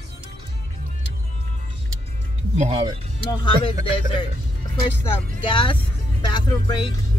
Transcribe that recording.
Mojave. Mojave Desert. First stop, gas, bathroom break.